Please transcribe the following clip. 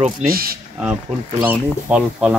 रोप्ने, फुल फुलाउने, फल फलाउने।